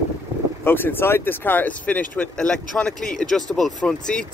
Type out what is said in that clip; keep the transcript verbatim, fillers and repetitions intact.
Folks, inside this car is finished with electronically adjustable front seats.